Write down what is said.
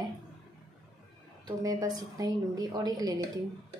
तो मैं बस इतना ही लूँगी और एक ले लेती हूँ।